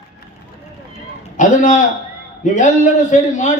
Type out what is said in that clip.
ಅದನ್ನ ನೀವೆಲ್ಲರೂ ಸೇರಿ ಮಾಡಿ.